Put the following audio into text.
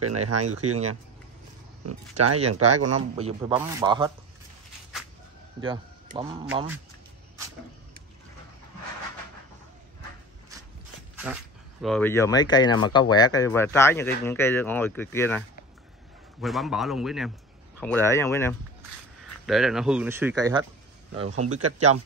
Cây này hai người khiêng nha. Trái dàn trái của nó bây giờ phải bấm bỏ hết. Chưa? Bấm bấm. Đó. Rồi bây giờ mấy cây này mà có quẻ cây và trái như những cây ngoài kia nè, phải bấm bỏ luôn quý anh em, không có để nha quý anh em, để là nó hư, nó suy cây hết rồi không biết cách chăm.